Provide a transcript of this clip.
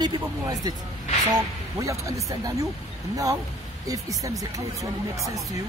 People memorized it. So what you have to understand, Daniel, now, if Islam is clear to you and it makes sense to you,